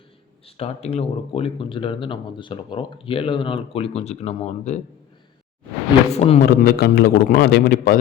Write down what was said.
ஸ்டார்டிங்கில் ஒரு கோழி குஞ்சுலேருந்து நம்ம வந்து சொல்ல போகிறோம். 7வது நாள் கோழி குஞ்சுக்கு நம்ம வந்து F1 மருந்து கண்ணில் கொடுக்கணும். அதே மாதிரி.